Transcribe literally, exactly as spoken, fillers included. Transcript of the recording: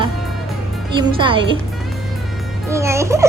ยิ้มใส่ นี่ไง